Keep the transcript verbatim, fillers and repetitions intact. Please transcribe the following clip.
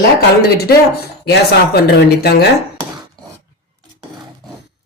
நல்லா கலந்து விட்டுட்டு கேஸ் ஆஃப் பண்ணுற வேண்டியதாங்க.